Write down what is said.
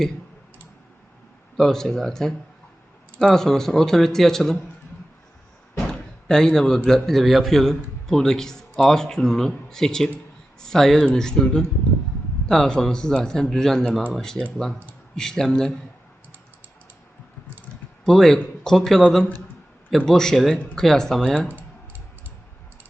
Dosya zaten. Daha sonrasında otomatiği açalım. Ben yine burada düzeltmeleri yapıyorum. Buradaki A sütununu seçip sayıya dönüştürdüm. Daha sonrası zaten düzenleme amaçlı yapılan işlemler. Burayı kopyaladım ve boş yere kıyaslamaya.